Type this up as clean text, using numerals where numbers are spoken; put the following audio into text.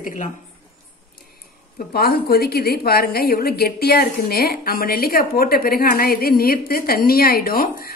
இப்போ பாகு கொதிக்குது பாருங்க, எவ்வளவு கெட்டியா இருக்குன்னு. நம்ம நெல்லிக்காய் போட்ட பிறகு ஆனா இது நீர்த்து தண்ணியாயிடும்.